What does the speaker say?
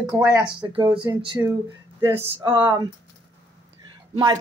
Glass that goes into this, my